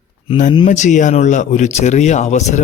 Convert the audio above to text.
നന്മ ചെയ്യാനുള്ള ഒരു ചെറിയ അവസരം.